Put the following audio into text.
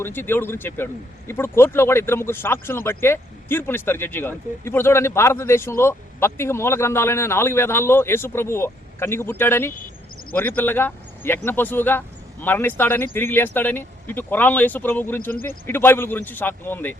గురించి, దేవుడి గురించి చెప్పాడు. ఇప్పుడు కోర్టులో కూడా ఇద్దరు ముగ్గురు సాక్షులను బట్టే తీర్పునిస్తారు జడ్జి గారు. ఇప్పుడు చూడండి, భారతదేశంలో భక్తికి మూల గ్రంథాలైన 4 వేదాల్లో యేసు ప్రభు కన్యకు పుట్టాడని, గొర్రె పిల్లగా, యజ్ఞ పశువుగా మరణిస్తాడని, తిరిగి లేస్తాడని, ఇటు ఖురాన్లో యేసు ప్రభు గురించి ఉంది, ఇటు బైబిల్ గురించి సాక్ష్యం ఉంది.